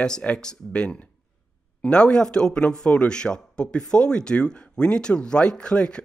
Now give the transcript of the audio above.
SXBin. Now we have to open up Photoshop, but before we do, we need to right click